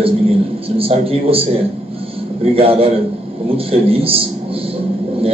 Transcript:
Menina. Você não sabe quem você é. Obrigado, olha, estou muito feliz, né?